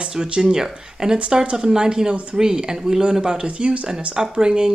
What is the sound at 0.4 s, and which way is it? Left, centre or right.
Speech, right.